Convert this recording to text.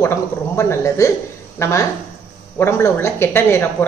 உடம்புக்கு ரொம்ப நல்லது. நம்ம உடம்புல உள்ள கெட்ட நீரை பூரா.